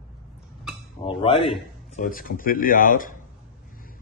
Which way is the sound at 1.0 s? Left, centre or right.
Centre.